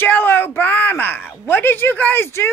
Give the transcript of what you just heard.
Obama. What did you guys do?